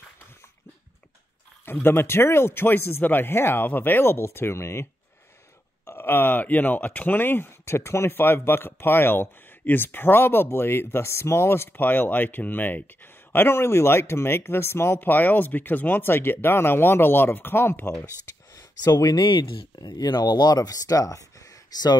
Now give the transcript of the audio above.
The material choices that I have available to me, you know, a 20 to 25 bucket pile is probably the smallest pile I can make. I don't really like to make the small piles because once I get done, I want a lot of compost. So we need, you know, a lot of stuff. So